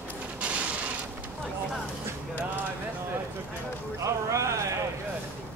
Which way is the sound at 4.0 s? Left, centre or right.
Right.